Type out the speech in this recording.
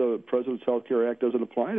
The President's Health Care Act doesn't apply.